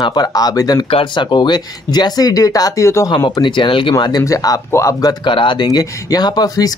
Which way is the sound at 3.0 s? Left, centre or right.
Left.